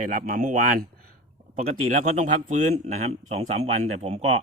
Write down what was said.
รับมาเมื่อวาน ปกติแล้วก็ต้องพักฟื้นนะครับ2-3 วัน แต่ผมก็